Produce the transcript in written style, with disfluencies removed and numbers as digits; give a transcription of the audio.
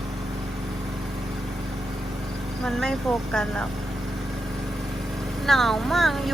มันไม่โฟกัสแล้ว หนาวมาก